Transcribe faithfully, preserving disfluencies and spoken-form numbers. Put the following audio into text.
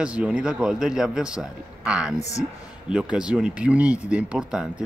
Occasioni da gol degli avversari, anzi, le occasioni più nitide e importanti.